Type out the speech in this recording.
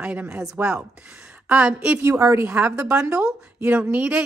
item as well. If you already have the bundle, you don't need it.